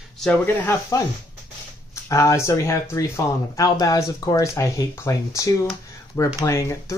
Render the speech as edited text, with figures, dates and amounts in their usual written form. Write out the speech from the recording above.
So we're going to have fun. So we have 3 Fallen of Albaz, of course. I hate playing 2. We're playing